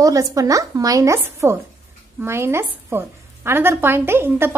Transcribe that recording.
4 less பண்ணா -4 -4. Another point, இந்த.